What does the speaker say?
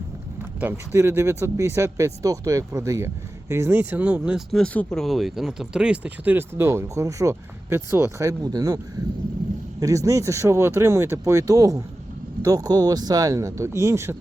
Там 4950, 5100, хто як продає. Різниця, ну, не супер велика. Ну там 300-400 доларів, хорошо, 500, хай буде. Ну, різниця, що ви отримуєте по итогу, то колосальна, то інша.